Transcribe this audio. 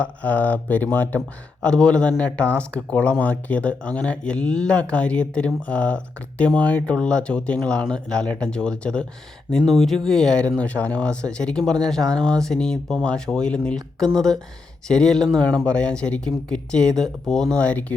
പെരുമാറ്റം, അതുപോലെ തന്നെ ടാസ്ക് കുളമാക്കിയത്, അങ്ങനെ എല്ലാ കാര്യത്തിലും കൃത്യമായിട്ടുള്ള ചോദ്യങ്ങളാണ് ലാലേട്ടൻ ചോദിച്ചത്. നിന്നുരുകുകയായിരുന്നു ഷാനവാസ്. ശരിക്കും പറഞ്ഞാൽ ഷാനവാസ് ഇനിയിപ്പം ആ ഷോയിൽ നിൽക്കുന്നത് ശരിയല്ലെന്ന് വേണം പറയാൻ. ശരിക്കും ക്വിറ്റ് ചെയ്ത് പോകുന്നതായിരിക്കും.